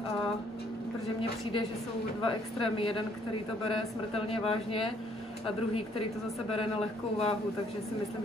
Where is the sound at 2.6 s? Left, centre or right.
Centre.